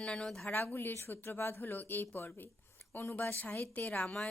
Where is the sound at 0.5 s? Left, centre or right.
Left.